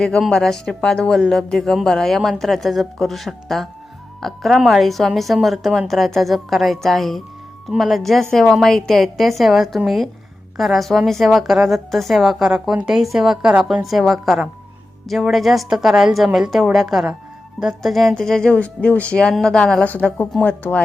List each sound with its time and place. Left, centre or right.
0.0 s a woman's voice: centre
19.8 s a woman's voice: centre